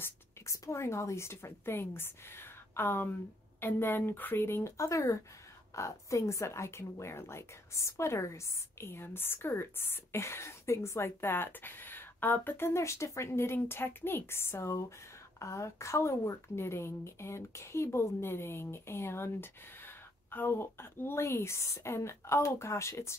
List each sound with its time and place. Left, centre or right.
0.0 s a woman's voice: left